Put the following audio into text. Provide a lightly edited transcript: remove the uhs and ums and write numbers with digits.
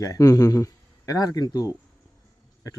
হুম হুম হুম। Error কিন্তু একটু।